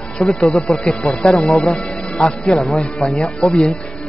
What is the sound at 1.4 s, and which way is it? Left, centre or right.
Speech, centre.